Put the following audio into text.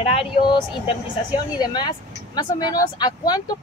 Honorarios, indemnización y demás, más o menos, ¿a cuánto?